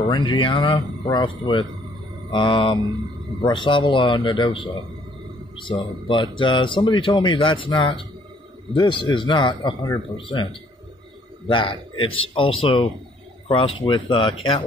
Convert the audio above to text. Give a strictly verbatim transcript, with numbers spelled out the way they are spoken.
Beringiana crossed with um, Brassavola nodosa. So, but uh, somebody told me that's not, this is not a hundred percent that. It's also crossed with uh, cat.